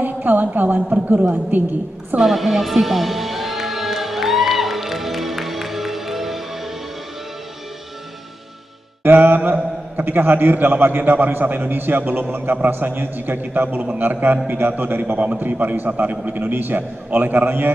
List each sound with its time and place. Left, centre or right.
0.0 s a woman's voice: right
2.1 s music: centre
9.0 s a man's voice: right